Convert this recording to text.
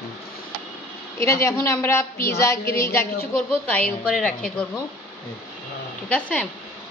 এটা যখন আমরা পিৎজা, গ্রিল যা কিছু করব তাই উপরে রাখে করব, ঠিক আছে?